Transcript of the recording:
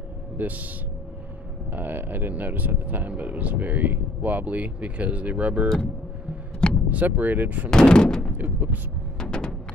This, I didn't notice at the time, but it was very wobbly because the rubber separated from the, oops.